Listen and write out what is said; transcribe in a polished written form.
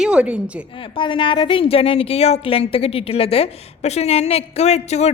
1 inch, 16.5 ഇഞ്ചാണ് എനിക്ക് yoke length കിട്ടിയിട്ടുള്ളത്. പക്ഷേ ഞാൻ നെക്ക് വെച്ച്.